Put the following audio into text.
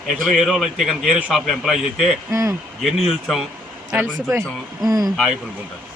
యాక్చువల్గా ఏ రోజులు అయితే కనుక ఏరే షాప్ ఎంప్లాయీస్ అయితే ఎన్ని చూసాం, అలసిపోయి. హాయి అనుకుంటారు.